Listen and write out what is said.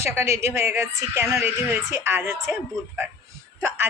সকাল রেডি হয়ে গেছি। কেন রেডি হয়েছি? আজ হচ্ছে বুধবার। তো।